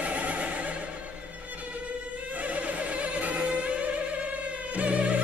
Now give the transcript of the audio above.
(no speech)